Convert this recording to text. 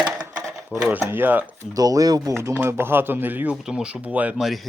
Порожній. Я долив був, думаю, багато не лью, тому що буває.